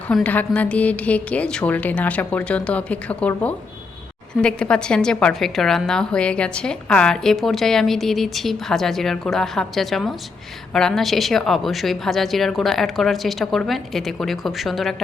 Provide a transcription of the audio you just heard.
এখন ঢাকনা দিয়ে ঢেকে ঝোল টেনে আসা পর্যন্ত অপেক্ষা করব। দেখতে পাচ্ছেন যে পারফেক্ট রান্না হয়ে গেছে। আর এ পর্যায়ে আমি দিয়ে দিচ্ছি ভাজা জিরার গুঁড়া হাফ চা চামচ। রান্না শেষে অবশ্যই ভাজা জিরার গুঁড়া অ্যাড করার চেষ্টা করবেন, এতে করে খুব সুন্দর একটা